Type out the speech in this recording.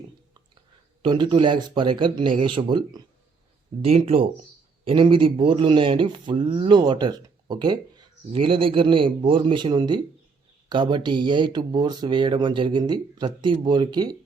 22 lakhs per acre negotiable. దీంట్లో 8 బోర్లు ఉన్నాయండి, full water. Okay, వీళ్ళ దగ్గరనే బోర్ మిషన్ ఉంది కాబట్టి 8 బోర్స్ వేయడం అని జరిగింది. ప్రతి బోర్కి.